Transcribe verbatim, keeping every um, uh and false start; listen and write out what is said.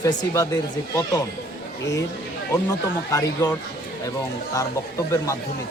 ফ্যাসিবাদের যে পতন, এর অন্যতম কারিগর এবং তার বক্তব্যের মাধ্যমে।